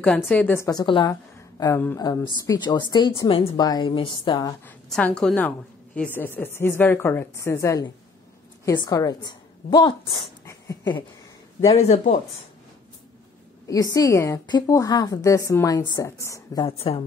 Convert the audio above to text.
You can say this particular speech or statement by Mr. Tanko now. He's very correct, sincerely. He's correct. But, there is a but. You see, people have this mindset that